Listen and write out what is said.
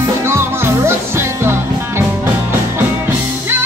No, I'm a earth shaker.